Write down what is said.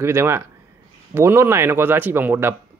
Quý vị thấy không ạ? Bốn nốt này nó có giá trị bằng một đập.